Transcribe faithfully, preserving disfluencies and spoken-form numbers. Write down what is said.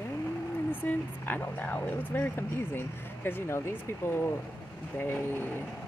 In a sense. I don't know. It was very confusing because, you know, these people, they